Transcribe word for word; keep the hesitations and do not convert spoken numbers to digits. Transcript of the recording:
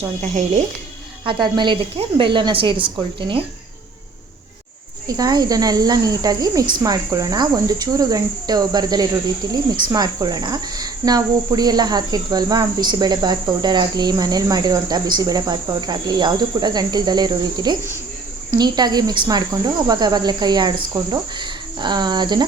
ಅಂತ ಹೇಳಿ. ಅದಾದಮೇಲೆ ಇದಕ್ಕೆ ಬೆಲ್ಲನ ಸೇರಿಸ್ಕೊಳ್ತೀನಿ. ಈಗ ಇದನ್ನೆಲ್ಲ ನೀಟಾಗಿ ಮಿಕ್ಸ್ ಮಾಡ್ಕೊಳ್ಳೋಣ. ಒಂದು ಚೂರು ಗಂಟು ಬರದಲ್ಲಿರೋ ರೀತಿಲಿ ಮಿಕ್ಸ್ ಮಾಡ್ಕೊಳ್ಳೋಣ. ನಾವು ಪುಡಿಯೆಲ್ಲ ಹಾಕಿದ್ವಲ್ವ, ಬಿಸಿಬೇಳೆಬಾತ್ ಪೌಡರ್ ಆಗಲಿ, ಮನೇಲಿ ಮಾಡಿರುವಂಥ ಬಿಸಿಬೇಳೆಬಾತ್ ಪೌಡ್ರ್ ಆಗಲಿ, ಯಾವುದು ಕೂಡ ಗಂಟಿಲ್ದಲೇ ಇರೋ ರೀತಿಲಿ ನೀಟಾಗಿ ಮಿಕ್ಸ್ ಮಾಡಿಕೊಂಡು ಅವಾಗ ಅವಾಗಲೇ ಕೈ ಆಡಿಸ್ಕೊಂಡು ಅದನ್ನು.